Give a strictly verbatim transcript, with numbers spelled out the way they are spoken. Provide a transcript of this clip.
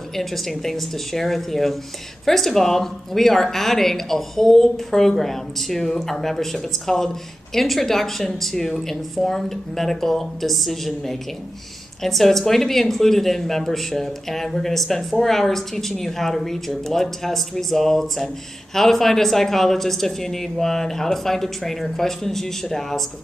Interesting things to share with you. First of all, we are adding a whole program to our membership. It's called Introduction to Informed Medical Decision Making. And so it's going to be included in membership, and we're gonna spend four hours teaching you how to read your blood test results and how to find a psychologist if you need one, how to find a trainer, questions you should ask. Of